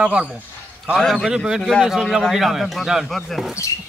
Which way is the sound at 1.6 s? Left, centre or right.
Centre.